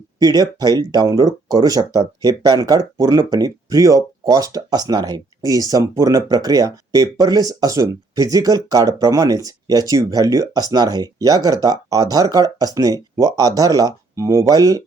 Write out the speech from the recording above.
PDF file download करू शकतात. हे पॅन कार्ड पूर्णपणे free of cost असणार आहे. ही संपूर्ण प्रक्रिया पेपरलेस असून फिजिकल कार्डप्रमाणेच याची व्हॅल्यू असणार आहे. याकरता आधार कार्ड असणे व आधारला मोबाईल.